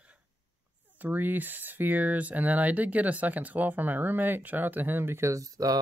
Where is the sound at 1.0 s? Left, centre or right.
Right.